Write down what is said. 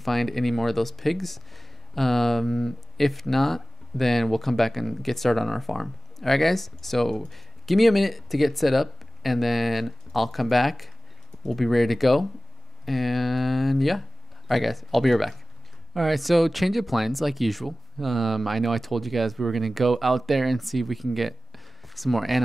Find any more of those pigs. If not, then we'll come back and get started on our farm. All right, guys, so give me a minute to get set up and then I'll come back. We'll be ready to go. And yeah. All right, guys, I'll be right back. All right, so change of plans like usual. I know I told you guys we were going to go out there and see if we can get some more animals.